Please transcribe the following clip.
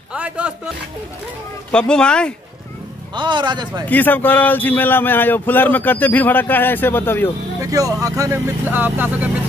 हाय दोस्तों। पप्पू भाई। हाँ राजेश भाई, की सब कर रहल छी मेला में? आयो फुलहर में कते भीड़ भड़क्का है ऐसे बतबियो। देखियो अखन मिथिला अपना सबके।